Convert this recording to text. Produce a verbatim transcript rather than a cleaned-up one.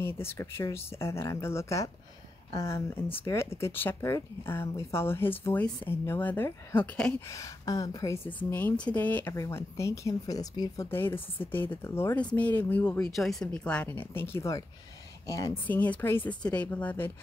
The scriptures uh, that I'm to look up um, in the Spirit, the Good Shepherd. Um, we follow his voice and no other, okay? Um, praise his name today. Everyone thank him for this beautiful day. This is the day that the Lord has made, and we will rejoice and be glad in it. Thank you, Lord. And sing his praises today, beloved.